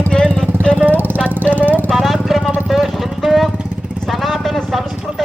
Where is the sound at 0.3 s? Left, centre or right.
Centre.